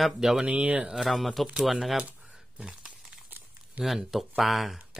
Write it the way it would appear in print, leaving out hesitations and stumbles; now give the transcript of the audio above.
ครับเดี๋ยววันนี้เรามาทบทวนนะครับ เงื่อนตกปลา